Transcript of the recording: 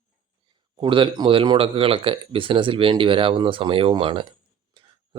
കൂടുതൽ മുതൽ മുടക്കുകളൊക്കെ ബിസിനസ്സിൽ വേണ്ടി വരാവുന്ന സമയവുമാണ്.